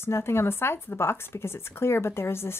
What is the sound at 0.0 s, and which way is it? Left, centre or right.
Speech, left.